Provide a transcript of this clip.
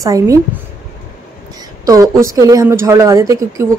I mean, तो उसके लिए हम लोग झाड़ू लगा देते क्योंकि वो।